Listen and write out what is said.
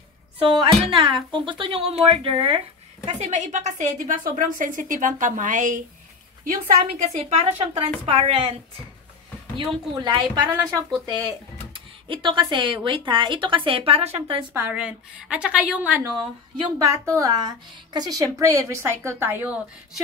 So, ano na, kung gusto nyong umorder, kasi may iba kasi, di ba, sobrang sensitive ang kamay. Yung sa amin kasi, para siyang transparent. Yung kulay, para lang siyang puti. Ito kasi, wait ha, ito kasi, para siyang transparent. At saka yung ano, yung bato ha, kasi syempre, recycle tayo.